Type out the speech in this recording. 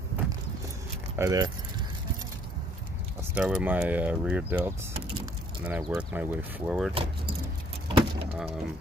Hi there. I'll start with my rear delts, and then I work my way forward.